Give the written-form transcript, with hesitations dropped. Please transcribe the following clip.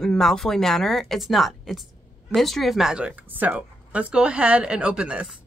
Malfoy Manor. It's not. It's Ministry of Magic. So let's go ahead and open this.